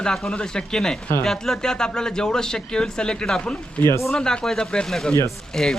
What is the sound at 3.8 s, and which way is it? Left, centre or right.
Speech, left.